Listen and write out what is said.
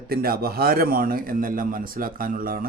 അപഹാരമാണ് എന്നെല്ലാം മനസ്സിലാക്കാനുള്ളതാണ്.